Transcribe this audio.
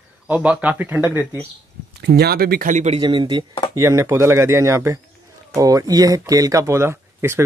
और काफ़ी ठंडक रहती है। यहाँ पे भी खाली पड़ी ज़मीन थी, ये हमने पौधा लगा दिया यहाँ पे। और ये है केल का पौधा, इस पर।